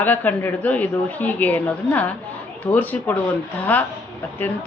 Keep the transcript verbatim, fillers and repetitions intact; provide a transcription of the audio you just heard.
ಕಂಡುಹಿಡಿದು ಇದು ಹೀಗೆ ಅನ್ನೋದನ್ನು ತೋರಿಸಿಕೊಡುವಂತಹ ಅತ್ಯಂತ.